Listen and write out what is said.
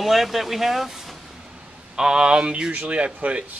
Lab that we have. Usually I put